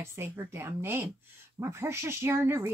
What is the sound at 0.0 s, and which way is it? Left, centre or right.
A woman's voice, right.